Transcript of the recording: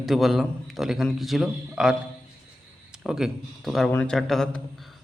লিখতে পারলাম। তাহলে এখানে কী ছিল? আর। ওকে, তো কার্বনের চারটা ঘাত।